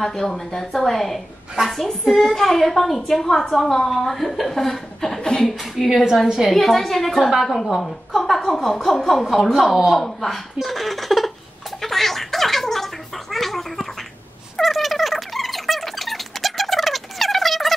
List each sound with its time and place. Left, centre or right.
0.0 s a woman's voice: centre
5.2 s speech: centre
5.8 s a woman's voice: centre
6.2 s a woman's voice: centre
6.5 s a woman's voice: centre
11.8 s gargling: centre
14.6 s a sound: centre